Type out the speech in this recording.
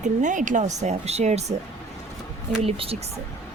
ఇట్లా వస్తాయి షేడ్స్. ఇవి లిప్స్టిక్స్.